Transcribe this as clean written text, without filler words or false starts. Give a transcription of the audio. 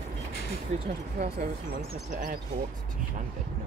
Heathrow 24 hour service from Manchester Airport to Llandudno.